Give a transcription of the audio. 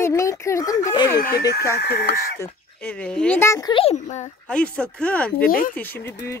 Demeyi kırdım değil mi Evet, anne? bebekken kırmıştın. Evet. Yeniden kırayım mı? Hayır sakın. Niye? Bebekti şimdi büyüdü.